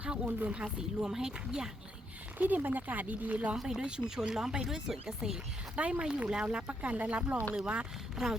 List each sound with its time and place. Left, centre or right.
0.3 s speech: right
0.8 s speech: centre
2.4 s speech: right
3.7 s speech: right
5.7 s speech: right
6.4 s speech: right
8.1 s speech: centre